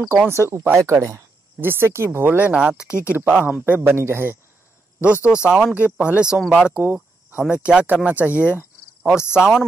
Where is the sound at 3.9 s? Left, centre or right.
Right.